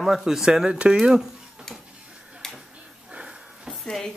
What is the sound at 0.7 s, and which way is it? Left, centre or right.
Speech, centre.